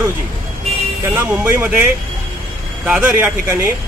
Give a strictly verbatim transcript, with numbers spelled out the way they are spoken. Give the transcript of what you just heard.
रोजी त्यांना मुंबईमध्ये दादर या ठिकाणी.